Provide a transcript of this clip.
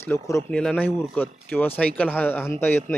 खुरपणीला नाही उरकत किंवा सायकल हाणता येत नाही.